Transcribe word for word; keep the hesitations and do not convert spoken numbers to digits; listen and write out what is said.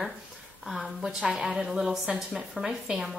Um, which I added a little sentiment for my family.